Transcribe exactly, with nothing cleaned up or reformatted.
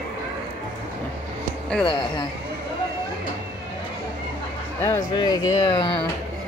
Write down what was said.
Look at that. That was very good.